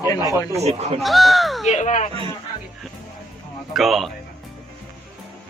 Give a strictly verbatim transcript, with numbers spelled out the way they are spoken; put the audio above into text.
หนึ่งคน สิบคน เยอะมาก ก็